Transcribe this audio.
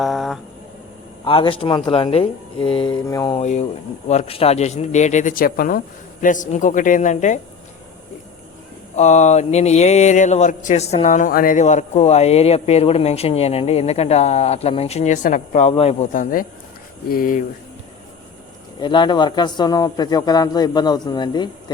August మంత్లో అండి మేము ఈ వర్క్ స్టార్ట్ చేసింది. డేట్ అయితే చెప్పను. ప్లస్ ఇంకొకటి ఏంటంటే నేను ఏ ఏరియాలో వర్క్ చేస్తున్నాను అనేది వర్క్ ఆ ఏరియా పేరు కూడా మెన్షన్ చేయనండి. ఎందుకంటే అట్లా మెన్షన్ చేస్తే నాకు ప్రాబ్లం అయిపోతుంది. ఈ ఎలాంటి వర్కర్స్తోనూ ప్రతి ఒక్క దాంట్లో ఇబ్బంది అవుతుందండి.